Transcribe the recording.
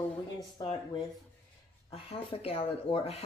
We're going to start with a half a gallon or a